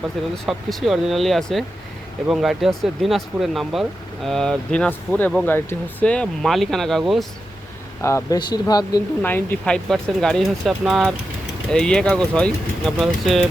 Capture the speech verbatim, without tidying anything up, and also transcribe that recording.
সব কিছুই অরিজিনালি আছে। এবং গাড়িটি হচ্ছে দিনাজপুরের নাম্বার, দিনাজপুর, এবং গাড়িটি হচ্ছে মালিকানা কাগজ। বেশিরভাগ কিন্তু ninety five percent গাড়ি হচ্ছে আপনার ইয়ে কাগজ হয়, আপনার হচ্ছে।